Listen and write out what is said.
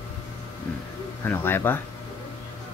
Ano, kaya pa?